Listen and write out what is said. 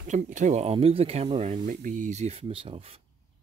Tell you what, I'll move the camera around, make it easier for myself.